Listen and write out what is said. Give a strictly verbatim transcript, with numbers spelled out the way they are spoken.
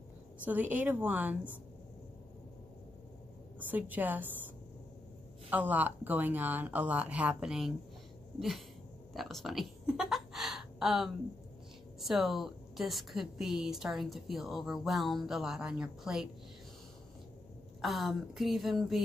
So the Eight of Wands suggests a lot going on, a lot happening. That was funny. um, so this could be starting to feel overwhelmed, a lot on your plate. Um, it could even be